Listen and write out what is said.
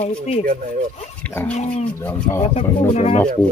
เขียนให้รถ เดี๋ยวรอเบิ่งเนาะ ปู